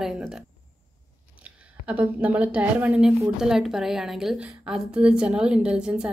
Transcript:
പറയുന്നത്. അപ്പം നമ്മൾ ടയർ വണ്ണിനെ കൂടുതലായിട്ട് പറയുകയാണെങ്കിൽ ആദ്യത്തേത് ജനറൽ ഇന്റലിജൻസ്.